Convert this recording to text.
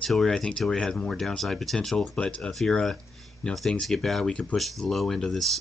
Tilray, I think Tilray has more downside potential, but Aphera, if things get bad, we can push to the low end of this